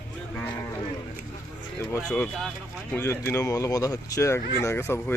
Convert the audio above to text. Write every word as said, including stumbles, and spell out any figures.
এবছর পুজোর দিনও মল বাঁধা হচ্ছে, একদিন আগে সব হয়ে।